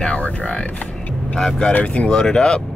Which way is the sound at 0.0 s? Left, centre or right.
Left.